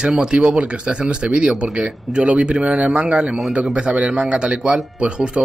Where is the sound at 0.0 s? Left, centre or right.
Right.